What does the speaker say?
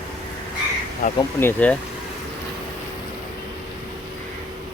આ કંપની છે.